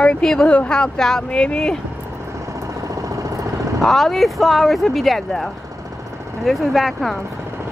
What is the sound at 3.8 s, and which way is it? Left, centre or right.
Speech, centre.